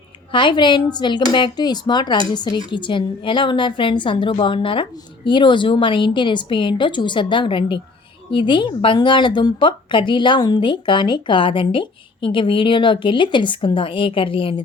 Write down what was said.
Hi friends, welcome back to iSmart Rajeshwari kitchen. ఎలా ఉన్నారు friends? అందరూ బాగున్నారా? ఈరోజు మన ఇంటి రెసిపీ ఏంటో చూసేద్దాం రండి. ఇది బంగాళదుంప కర్రీలా ఉంది కానీ కాదండి. ఇంక వీడియోలోకి వెళ్ళి తెలుసుకుందాం ఏ కర్రీ అనేది.